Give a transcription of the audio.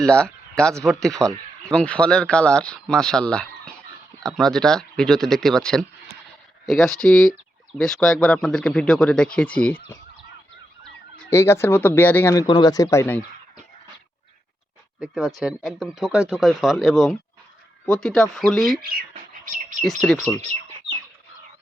গাছ ভর্তি ফল এবং ফলের কালার মাশাআল্লাহ, আপনারা যেটা ভিডিওতে দেখতে পাচ্ছেন। এই গাছটি বেশ কয়েকবার আপনাদেরকে ভিডিও করে দেখিয়েছি। এই গাছের মতো বেয়ারিং আমি কোনো গাছে পাই নাই। দেখতে পাচ্ছেন একদম থোকায় থোকায় ফল এবং প্রতিটা ফুলই স্ত্রী ফুল।